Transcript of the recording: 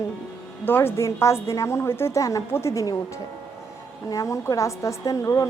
10 দিন 5 দিন এমন হইতে হইতে হ্যাঁ না প্রতিদিনই উঠে, মানে এমন করে আস্তে আস্তে।